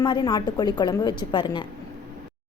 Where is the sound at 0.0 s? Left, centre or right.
Centre.